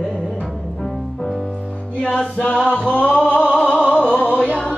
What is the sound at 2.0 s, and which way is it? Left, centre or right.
Music, left.